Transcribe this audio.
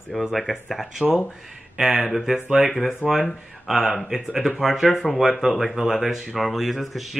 It was like a satchel, and this one, it's a departure from what the leather she normally uses, because she